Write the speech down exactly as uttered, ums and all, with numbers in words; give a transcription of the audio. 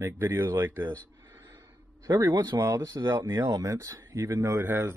Make videos like this. So every once in a while, this is out in the elements, even though it has